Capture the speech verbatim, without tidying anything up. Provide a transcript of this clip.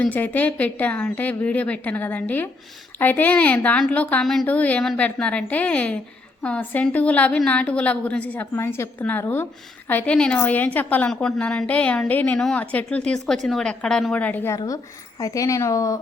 గురించి అయితే పెట్టా, అంటే వీడియో పెట్టాను కదండి. అయితే దాంట్లో కామెంటు ఏమని పెడుతున్నారంటే, సెంటు గులాబీ నాటు గులాబీ గురించి చెప్పమని చెప్తున్నారు. అయితే నేను ఏం చెప్పాలనుకుంటున్నానంటే, ఏమండి, నేను ఆ చెట్లు తీసుకొచ్చింది కూడా ఎక్కడ అని కూడా అడిగారు. అయితే నేను.